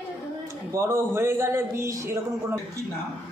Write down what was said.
বড় হয়ে গেলে বিষ, এরকম কোনো। কি নাম?